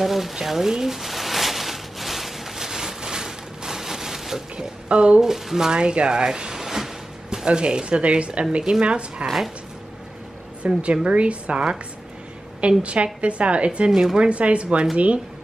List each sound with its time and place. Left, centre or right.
0.0 s a sound: centre
4.8 s speech: right
5.2 s speech: centre
5.7 s a sound: right
7.4 s speech: right
10.6 s a woman's voice: right